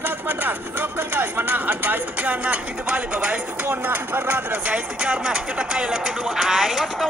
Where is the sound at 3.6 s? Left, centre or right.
Right.